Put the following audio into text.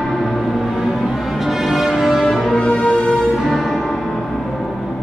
(no speech)